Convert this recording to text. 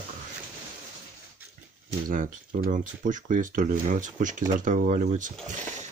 Не знаю, то ли он цепочку ест, то ли у него цепочки изо рта вываливаются.